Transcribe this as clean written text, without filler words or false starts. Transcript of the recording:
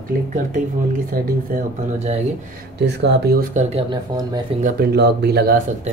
Click करते ही phone की settings है ओपन हो जाएगी, तो इसको आप यूज़ करके अपने फ़ोन में फिंगरप्रिंट लॉक भी लगा सकते हैं।